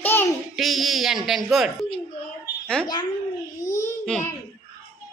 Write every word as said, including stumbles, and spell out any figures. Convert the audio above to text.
Ten. T E N ten. Good. M E N.